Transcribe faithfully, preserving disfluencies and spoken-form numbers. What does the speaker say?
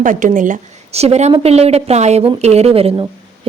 പറ്റുന്നില്ല. ശിവരാമപിള്ളയുടെ പ്രായവും ഏറിവരുന്നു.